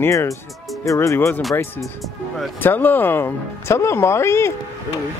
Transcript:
Veneers. It really wasn't braces. Tell them, Mari. Really?